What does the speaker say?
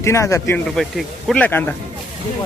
3003 रुपये. ठीक. कुठला आहे कांदा?